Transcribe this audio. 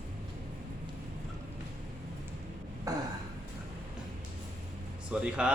สวัสดีครั